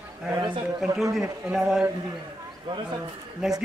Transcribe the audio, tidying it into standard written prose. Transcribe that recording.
and control the NRR in the end. Next.